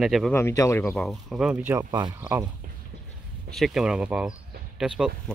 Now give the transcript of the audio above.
နဲ့ကျဘက်မှမီးကြောက်တွေမပါဘူး။ဘက်မှမီးကြောက်ပါတယ်အောက်မှာရှစ်ကင်မရာမပါဘူး။ Dashboard မ